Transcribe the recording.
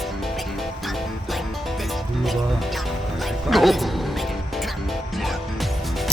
눌러봐.